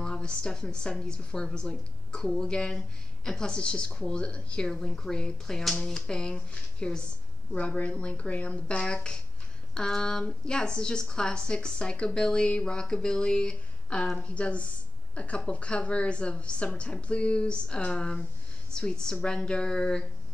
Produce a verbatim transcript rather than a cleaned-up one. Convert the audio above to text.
A lot of his stuff in the seventies before it was like cool again. And plus it's just cool to hear Link Wray play on anything. Here's Robert and Link Wray on the back. Um, yeah, this is just classic psychobilly, rockabilly. Um, he does a couple of covers of Summertime Blues, um, Sweet Surrender.